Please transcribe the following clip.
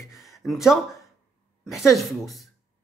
انت محتاج فلوس.